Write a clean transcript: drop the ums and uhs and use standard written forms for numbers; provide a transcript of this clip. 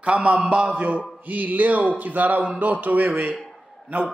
Kama ambavyo hii leo ukidharau ndoto wewe na.